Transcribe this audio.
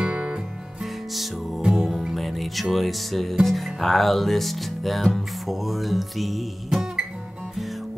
So many choices, I'll list them for thee.